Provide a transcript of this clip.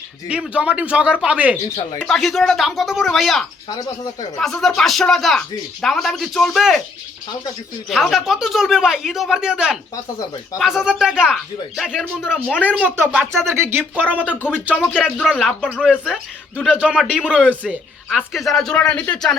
ডিম জমা ডিম সহকারে পাবে। ইনশাল্লাহ। এই পাখি জোড়াটার দাম কত পড়বে ভাইয়া? 5,500 টাকা ভাই। 5,500 টাকা। জি। দামাদামি কি চলবে? হালকা কিছু। হালকা কত চলবে ভাই? ঈদ অফার দিয়ে দেন। 5,000 ভাই। 5,000 টাকা। জি ভাই। দেখেন বন্ধুরা, মনের মতো বাচ্চাদেরকে গিফট করার মতো খুবই চমৎকার এক জোড়া লাভবার রয়েছে, দুটো জমা ডিম রয়েছে। আজকে যারা জোড়াটা নিতে চান।